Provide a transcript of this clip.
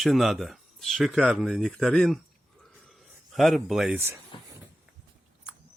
Надо. Шикарный нектарин Харблейз.